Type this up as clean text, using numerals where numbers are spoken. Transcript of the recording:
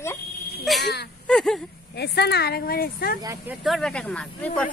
এসো না, আরেকবার এসো। তোর বেটাকে মার।